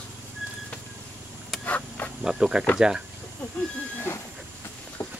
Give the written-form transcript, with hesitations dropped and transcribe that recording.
Mau tukar kerja.